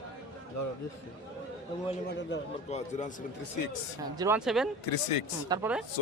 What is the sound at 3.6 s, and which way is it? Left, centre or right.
Speech, left.